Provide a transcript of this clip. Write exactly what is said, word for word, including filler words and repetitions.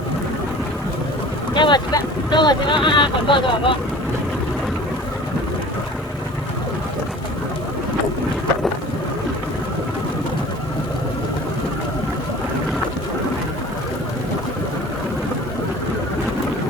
เจ้าว่าสิบเจ้าว่าสิมาอาก่อนบ่เจ้าว่าบ่